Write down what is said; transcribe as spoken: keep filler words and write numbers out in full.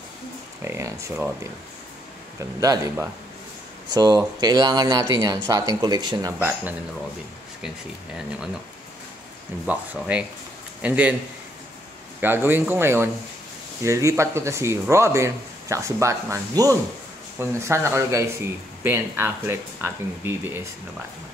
Ayan, si Robin. Ganda, di ba? So, kailangan natin yan sa ating collection ng Batman and Robin. As you can see, ayan yung ano, yung box, okay? And then, gagawin ko ngayon, ililipat ko na si Robin tsaka si Batman dun kung saan nakalagay si Ben Affleck, ating B B S na Batman.